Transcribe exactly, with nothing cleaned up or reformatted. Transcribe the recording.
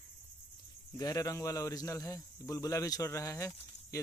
गहरे रंग वाला ओरिजिनल है, बुलबुला भी छोड़ रहा है। ये।